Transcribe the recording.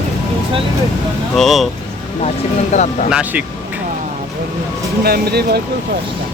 दिवसाली भेटतो ना? हो. नाशिक नंतर आता. नाशिक. मेमरी भरपूर फास्ट.